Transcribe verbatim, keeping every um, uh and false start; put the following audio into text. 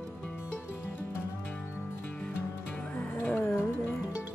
Whoa, look at that.